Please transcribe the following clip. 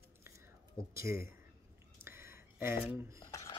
Okay, and